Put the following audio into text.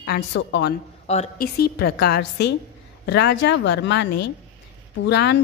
And so on. और इसी प्रकार से राजा वर्मा ने पुराण।